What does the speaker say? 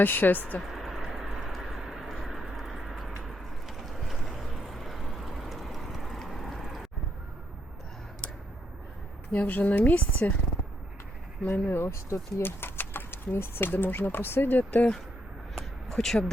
Щастя. Так. Я вже на місці. У мене ось тут є місце, де можна посидіти. Хоча б.